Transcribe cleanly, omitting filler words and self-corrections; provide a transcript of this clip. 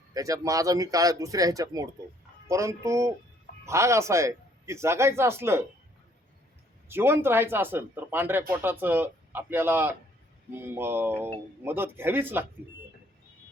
त्याच्यात माझा मी काळ्या दुसऱ्या ह्याच्यात मोडतो. परंतु भाग असा आहे की जगायचं असलं, जिवंत राहायचं असेल तर पांढऱ्या कोटाचं आपल्याला मदत घ्यावीच लागते.